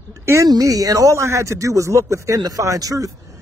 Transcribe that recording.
In me, and all I had to do was look within to find truth.